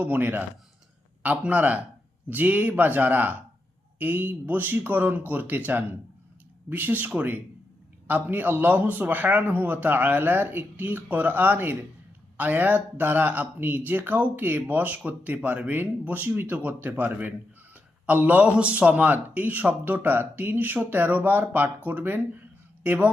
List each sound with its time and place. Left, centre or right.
0.0 s a man's voice: right